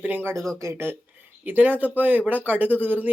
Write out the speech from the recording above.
പിന്നെ കടുകൊക്കെ ഇട്ട് ഇതിനകത്തിപ്പോൾ ഇവിടെ കടുക് തീർന്ന്.